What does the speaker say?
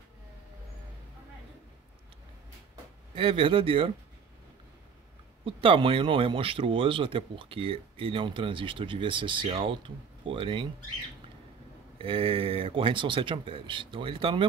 É verdadeiro. O tamanho não é monstruoso, até porque ele é um transistor de VCC alto, porém a corrente são 7 amperes. Então ele está no mesmo